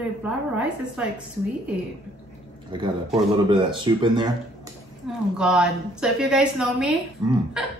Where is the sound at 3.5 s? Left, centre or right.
Centre.